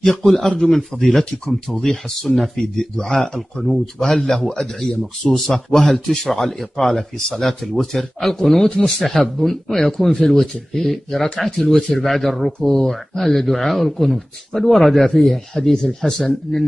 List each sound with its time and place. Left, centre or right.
0.0 s a man's voice: centre
8.6 s speech: left
9.4 s a man's voice: centre
12.6 s a man's voice: centre